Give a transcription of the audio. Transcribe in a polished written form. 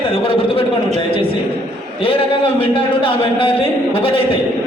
ఒకటి గుర్తుపెట్టుకోండి దయచేసి. ఏ రకంగా మెంటాలిటీ ఉంటే ఆ మెంటాలిటీ ఒకటైతాయి.